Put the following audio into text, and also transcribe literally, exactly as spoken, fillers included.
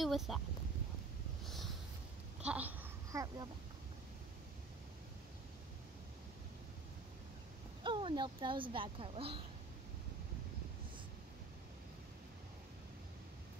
With that. Okay, cartwheel back. Oh, nope, that was a bad cartwheel.